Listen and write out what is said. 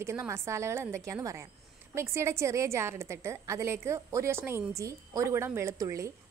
ഇരിക്കുന്ന മസാലകൾ എന്തൊക്കെയാണെന്ന് പറയാം. മിക്സിയുടെ ചെറിയ ജാർ എടുത്തിട്ട് അതിലേക്ക് ഒരു കഷ്ണം ഇഞ്ചി, ഒരു കുടം വെളുത്തുള്ളി,